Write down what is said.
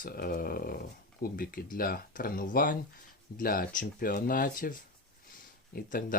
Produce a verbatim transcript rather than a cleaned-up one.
Е, кубики для тренувань, для чемпіонатів і так далі.